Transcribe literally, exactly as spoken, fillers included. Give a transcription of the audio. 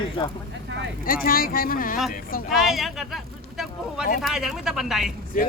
เอ้ยใช่ใครมาหาส่งของ ทายยังกันเจ้าผู้ว่าจะทายยังไม่ตะบันได